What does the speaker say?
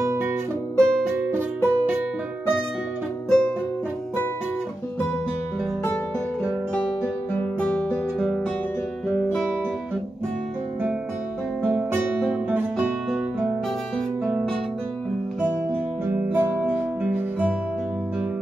(no speech)